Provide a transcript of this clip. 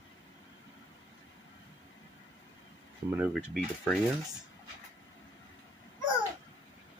Coming over to be the friends.